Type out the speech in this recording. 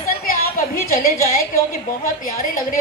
पे आप अभी चले जाएं क्योंकि बहुत प्यारे लग रहे।